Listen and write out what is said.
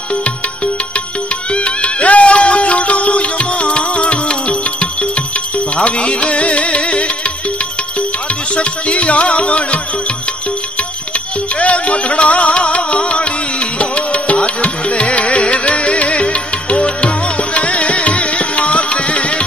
એ ઉજળું યમાણું ભાવી રે, આજ શક્તિ આવડ એ મઢડા વાળી, આજ ભલે રે. ઓઢો રે માતે.